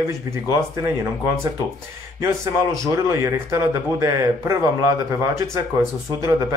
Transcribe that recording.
Biti gosti na njenom koncertu. Njoj se malo žurilo jer je htela da bude prva mlada pevačica koja se usudila da